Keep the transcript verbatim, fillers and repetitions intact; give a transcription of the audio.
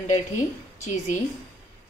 अंडरठी चीज़ी।